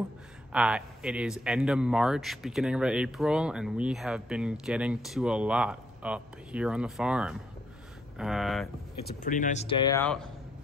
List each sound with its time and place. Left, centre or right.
0.5 s speech: centre
9.0 s speech: left; by 10.3 s centre